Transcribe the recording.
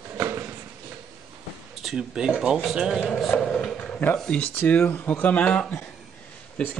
Two big bolts there, I guess. Yep, these two will come out. This